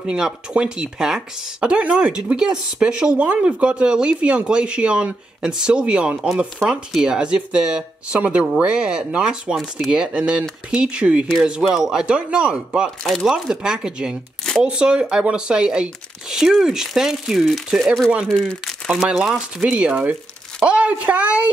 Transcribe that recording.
Opening up 20 packs. I don't know, did we get a special one? We've got Leafeon, Glaceon, and Sylveon on the front here, as if they're some of the rare, nice ones to get, and then Pichu here as well. I don't know, but I love the packaging. Also, I want to say a huge thank you to everyone who, on my last video, okay!